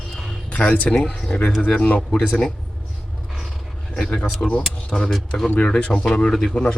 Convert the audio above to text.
খায়াল শ্রেণী, এটা হচ্ছে যে নকুড়ে শ্রেণী, এটা কাজ করবো। তাহলে দেখতে থাকুন ভিডিওটি, সম্পূর্ণ ভিডিওটি দেখুন।